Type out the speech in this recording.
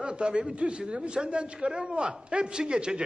Tabii bütün sinirimi senden çıkarıyorum ama hepsi geçecek.